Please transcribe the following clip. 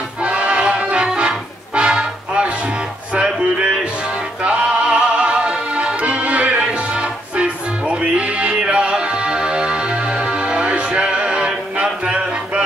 Až se budeš ptát, budeš si vzpomínat, že na tebe.